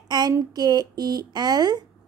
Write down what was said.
ANKEL.